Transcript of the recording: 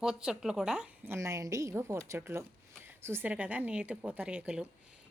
పూత చుట్లు కూడా ఉన్నాయండి. ఇగో పూత చుట్లు చూసారు కదా, నేతి పూతరేకులు.